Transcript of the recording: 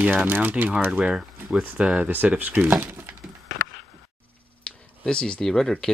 Mounting hardware with the set of screws. This is the rudder kit.